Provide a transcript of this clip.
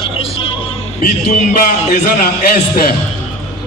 Bitumba eza na Est.